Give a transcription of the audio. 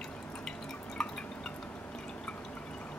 (no speech)